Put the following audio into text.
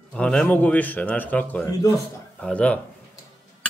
A ne mogu više, znaš kako je. I dosta. Pa da.